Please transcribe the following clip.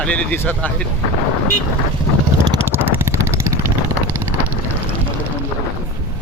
आलेले दिसत आहेत.